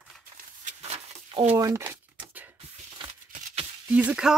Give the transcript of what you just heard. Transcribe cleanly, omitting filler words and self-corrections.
Und diese Karte.